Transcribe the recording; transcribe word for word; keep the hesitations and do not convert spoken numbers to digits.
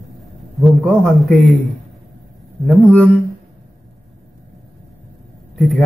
Gồm có hoàng kỳ, nấm hương, thịt gà.